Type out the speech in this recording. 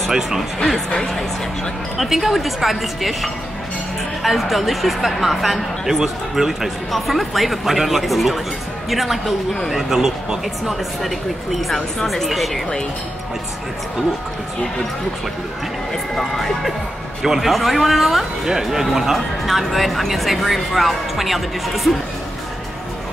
Tastes nice. It is very tasty, actually. I think I would describe this dish as delicious but 麻煩. It was really tasty. Oh, from a flavour point of view, this I don't like the look of is delicious. You don't like the look of it. The look of it. It's not aesthetically pleasing. No, it's not Is the issue. aesthetically. It's the look. It looks like a little hand. It's the vibe. Do you want half? Are you sure you want another one? Yeah. Do you want half? No, I'm good. I'm going to save room for our 20 other dishes.